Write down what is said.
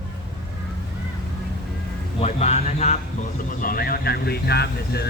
ปล่อยปลานะครับของสโมสรไลออนจันทบุรีครับเดี๋ยวเชิญ